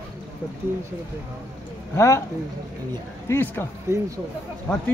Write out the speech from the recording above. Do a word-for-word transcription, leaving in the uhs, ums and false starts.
तो तीन सौ रुपये है तीस का तीन सौ। हाँ।